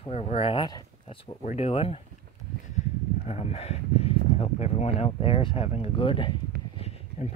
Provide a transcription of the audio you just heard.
Where we're at. That's what we're doing. I hope everyone out there is having a good and